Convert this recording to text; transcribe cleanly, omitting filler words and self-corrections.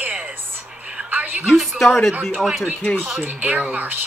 Is. Are you You started the altercation, bro.